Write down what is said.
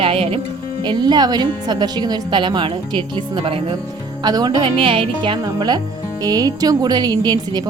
ആയാലും എല്ലാവരും സന്ദർശിക്കുന്ന ഒരു സ്ഥലമാണ് ടിറ്റ്ലിസ് എന്ന് പറയുന്നത്. അതുകൊണ്ട് തന്നെ ആയിരിക്കാം നമ്മൾ ഏറ്റവും കൂടുതൽ ഇന്ത്യൻസിനെ, ഇപ്പോൾ